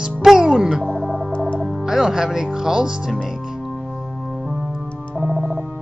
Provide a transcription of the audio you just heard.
Spoon! I don't have any calls to make.